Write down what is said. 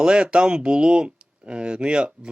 Але там було, ну я